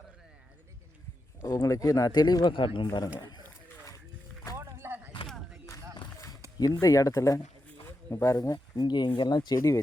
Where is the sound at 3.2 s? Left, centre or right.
Left.